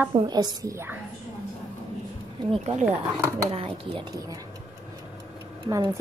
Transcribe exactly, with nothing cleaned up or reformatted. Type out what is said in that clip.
ปรุงเอเชีย อันนี้ก็เหลือเวลาอีกกี่นาทีนะ มัน